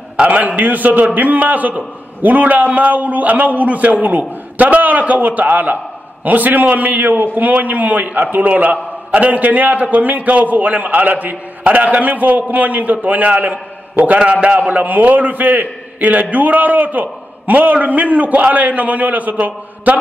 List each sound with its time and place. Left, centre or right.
0.2 s a man's voice: right